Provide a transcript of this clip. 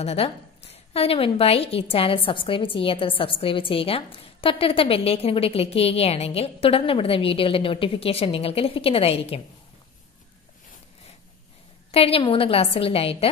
അതിനു മുൻപായി ഈ ചാനൽ സബ്സ്ക്രൈബ് ചെയ്യാത്തവർ സബ്സ്ക്രൈബ് ചെയ്യുക. തൊട്ടടുത്ത ബെല്ലൈക്കൻ കൂടി ക്ലിക്ക് ചെയ്യുകയാണെങ്കിൽ തുടർന്ന് വിടുന്ന വീഡിയോകളുടെ നോട്ടിഫിക്കേഷൻ നിങ്ങൾക്ക് ലഭിക്കുന്നതായിരിക്കും. കഴിഞ്ഞ 3 ക്ലാസ്സുകളിലായിട്ട്